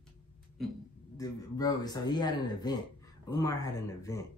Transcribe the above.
Bro, so he had an event. Umar had an event.